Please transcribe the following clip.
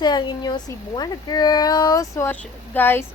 Ang inyo Cebuana Girls. Watch guys.